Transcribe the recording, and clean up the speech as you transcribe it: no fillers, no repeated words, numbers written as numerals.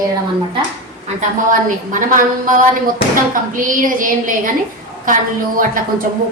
చేయడం అనమాట. అంటే అమ్మవారిని, మనం అమ్మవారిని మొత్తం కంప్లీట్గా చేయలే కానీ కళ్ళు అట్లా కొంచెం.